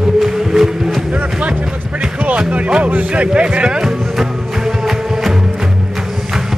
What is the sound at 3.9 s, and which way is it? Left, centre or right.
Music, centre.